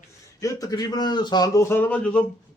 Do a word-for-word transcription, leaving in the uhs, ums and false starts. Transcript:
ایہہ تقریباً سال دو سال بعد جدوں۔